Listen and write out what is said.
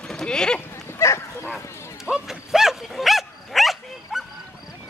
Geh. Hopp.